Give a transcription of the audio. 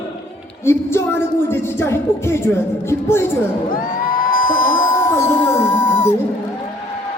입정하고 이제 진짜 행복해줘야 돼. 기뻐해줘야 돼. 막, 아, 막 이러면 안 돼.